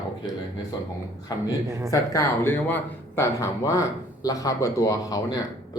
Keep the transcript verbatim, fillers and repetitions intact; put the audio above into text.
โอเคเลยในส่วนของคันนี้ นะฮะ แซด เก้า เรียกได้ว่าแต่ถามว่าราคาเปิดตัวเขาเนี่ย